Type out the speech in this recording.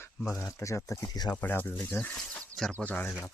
बघा, आत्ताच्या आत्ता किती सापडे आपल्याला इथं, 4-5 आळे.